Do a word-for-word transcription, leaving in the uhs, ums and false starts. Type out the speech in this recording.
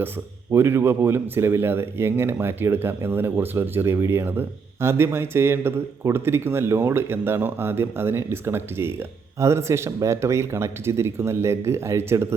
ഒരു രൂപ പോലും ചിലവില്ലാതെ എങ്ങനെ മാറ്റിയെടുക്കാം എന്നതിനെക്കുറിച്ചുള്ള ഒരു ചെറിയ വീഡിയോ ആണിത്. ആദ്യമായി ചെയ്യേണ്ടത്, കൊടുത്തിരിക്കുന്ന ലോഡ് എന്താണോ ആദ്യം അതിനെ ഡിസ്കണക്ട് ചെയ്യുക. അതിനുശേഷം ബാറ്ററിയിൽ കണക്ട് ചെയ്തിരിക്കുന്ന ലെഗ് അഴിച്ചെടുത്ത്.